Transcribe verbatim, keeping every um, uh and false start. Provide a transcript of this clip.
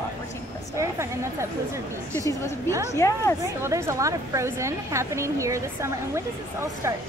fourteenth. Very fun, and that's at Blizzard Beach. Disney's Blizzard Beach, yes. Okay, Great. Well, there's a lot of Frozen happening here this summer. And when does this all start?